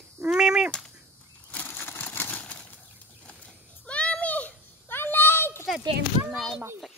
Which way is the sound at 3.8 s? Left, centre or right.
Left.